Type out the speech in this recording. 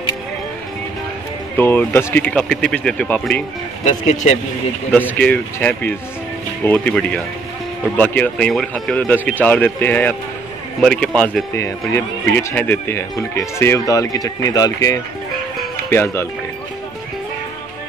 तो 10 की आप कितनी पीस देते हो पापड़ी? 10 के 6 पीस देते हैं। 10 के 6 पीस, बहुत ही बढ़िया। और बाकी कहीं और खाते हो तो 10 के 4 देते हैं या मर के 5 देते हैं, पर ये भैया 6 देते हैं खुल के, सेव डाल के, चटनी डाल के, प्याज डाल के।